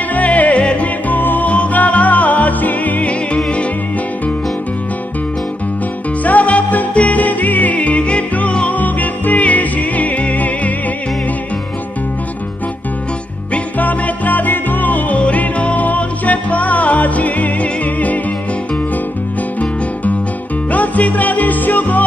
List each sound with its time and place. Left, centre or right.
0.1 s music: left
6.2 s music: left
13.7 s music: left
15.1 s music: left
20.7 s music: left